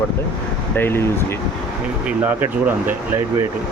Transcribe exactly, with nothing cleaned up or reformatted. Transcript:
పడతాయి డైలీ యూజ్కి. ఈ లాకెట్స్ కూడా అంతే, లైట్ వెయిట్.